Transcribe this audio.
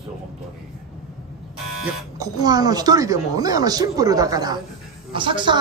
よ、本当に。いや、ここは一人でもね、シンプルだから、浅草。